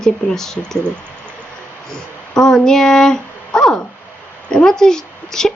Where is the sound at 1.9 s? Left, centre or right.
Centre.